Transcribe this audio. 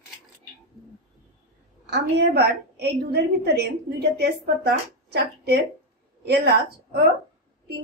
আমি এবার এই দুধের ভিতরে 2টা তেজপাতা, 4টে এলাচ ও 3।